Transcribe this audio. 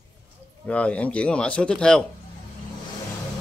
Rồi em chuyển qua mã số tiếp theo.